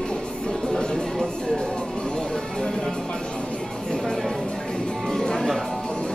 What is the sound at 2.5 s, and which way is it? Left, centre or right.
Music, centre.